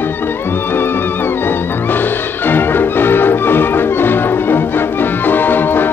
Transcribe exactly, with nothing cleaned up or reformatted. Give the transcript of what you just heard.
(no speech)